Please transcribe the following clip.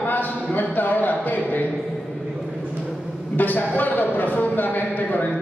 Más no está ahora Pepe, desacuerdo profundamente con el